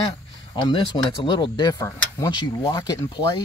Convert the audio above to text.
On this one, it's a little different. Once you lock it in place,